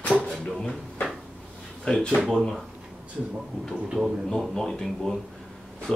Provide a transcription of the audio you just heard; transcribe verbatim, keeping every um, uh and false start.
Abdomen，他有吃 bone 吗？吃什么？骨头。骨头没有。 No, not eating bone. So.